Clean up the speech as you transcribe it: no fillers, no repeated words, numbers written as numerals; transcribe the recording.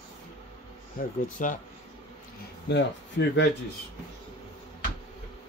How good's that? Now, a few veggies.